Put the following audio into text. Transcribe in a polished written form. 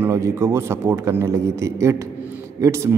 को वो सपोर्ट करने लगी थी। इट्स।